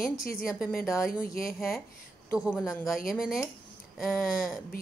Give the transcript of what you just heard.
Main चीज़ यहाँ पे मैं डाल रही हूँ ये है तोह मलंगा। ये मैंने।